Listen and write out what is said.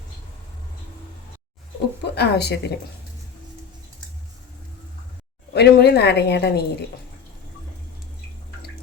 ഉപ്പ് ആവശ്യത്തിന്, ഒരു മുറി നാരങ്ങയുടെ നീര്.